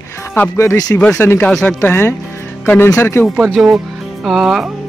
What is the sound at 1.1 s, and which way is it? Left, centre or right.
A man's voice, left.